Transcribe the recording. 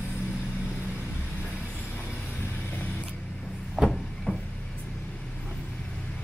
(no speech)